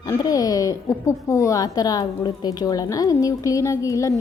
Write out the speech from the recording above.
ಅಂದರೆ ಉಪ್ಪುಪ್ಪು ಆ ಥರ ಆಗಿಬಿಡುತ್ತೆ ಜೋಳನ. ನೀವು ಕ್ಲೀನಾಗಿ ಇಲ್ಲ.